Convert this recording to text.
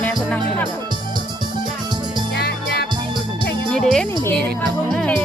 แม่เพิ่นนั่งอยู่นี่ล่ะ นี่เด้นี่เด้